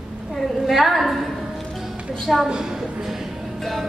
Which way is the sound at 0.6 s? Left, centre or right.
Centre.